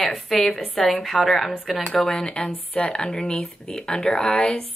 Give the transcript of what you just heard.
Fave setting powder, I'm just gonna go in and set underneath the under eyes.